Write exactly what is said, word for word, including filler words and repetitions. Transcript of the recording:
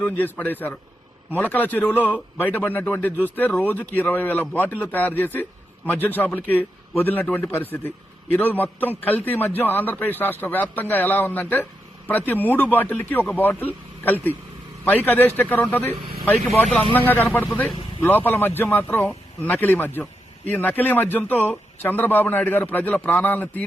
చేసి పడేశారు. ములకల చెరువులో బయటపడినటువంటి చూస్తే రోజుకి ఇరవై వేల బాటిళ్లు తయారు చేసి మద్యం షాపులకి వదిలినటువంటి పరిస్థితి. ఈ రోజు మొత్తం కల్తీ మద్యం ఆంధ్రప్రదేశ్ రాష్ట్ర వ్యాప్తంగా ఎలా ఉందంటే ప్రతి మూడు బాటిల్కి ఒక బాటిల్ కల్తీ. పైకి అదే స్టిక్కర్ ఉంటది, పైకి బాటిల్ అందంగా కనపడుతుంది, లోపల మద్యం మాత్రం నకిలీ మద్యం. ఈ నకిలీ మద్యంతో చంద్రబాబు నాయుడు గారు ప్రజల ప్రాణాలను తీ.